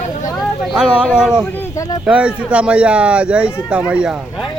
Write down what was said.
હાલો હાલો હાલો. જય સીતા મૈયા, જય સીતા મૈયા.